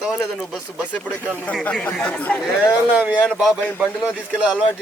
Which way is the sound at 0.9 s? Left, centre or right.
Centre.